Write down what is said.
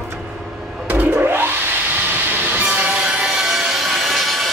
(no speech)